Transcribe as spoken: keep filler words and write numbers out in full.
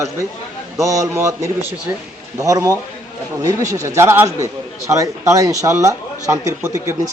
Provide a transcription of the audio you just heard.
আসবে, দল মত নির্বিশেষে, ধর্ম এবং নির্বিশেষে যারা আসবে সারাই তারা ইনশাআল্লাহ শান্তির প্রতীকের নিচে।